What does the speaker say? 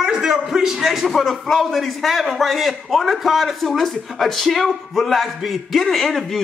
Where's the appreciation for the flow that he's having right here on the Carter 2? Listen, a chill, relax beat. Get an interview.